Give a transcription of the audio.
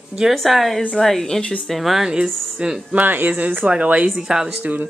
Your side is like interesting. Mine isn't. It's like a lazy college student.